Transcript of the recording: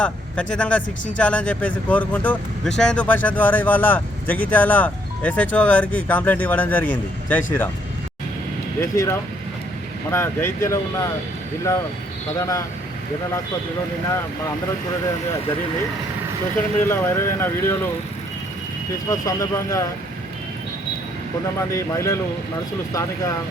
ఖచ్చితంగా శిక్షించాలని చెప్పేసి కోరుకుంటూ విశ్వ హిందూ పరిషత్ ద్వారా ఇవాళ జగిత్యాల SHO గారికి కంప్లైంట్ ఇవ్వడం జరిగింది. జై శ్రీరామ్. జై శ్రీరామ్. మన జగిత్యాలలో ఉన్న జిల్లా ప్రధాన జనరల్ ఆసుపత్రిలో నిన్న మన అందరం చూడడం జరిగింది. సోషల్ మీడియాలో వైరల్ అయిన వీడియోలు క్రిస్మస్ సందర్భంగా కొంతమంది మహిళలు, నర్సులు స్థానిక